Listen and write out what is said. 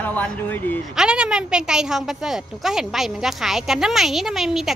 ระวันดูให้ดี อ๋อแล้วทำไมมันเป็นไก่ทองประเสริฐหนูก็เห็นใบมันก็ขายกันทำไมนี้ทำไมมีแต่